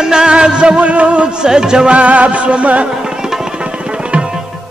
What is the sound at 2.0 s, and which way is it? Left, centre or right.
Music, right.